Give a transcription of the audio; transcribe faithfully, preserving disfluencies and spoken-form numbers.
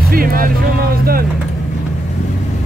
See, man, show them how it's done.